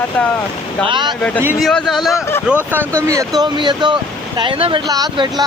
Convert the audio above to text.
आता गाडी नाही भेटत. 3 दिवस झालं, रोज सांगतो मी येतो, मी येतो, काय ना भेटला, आज भेटला.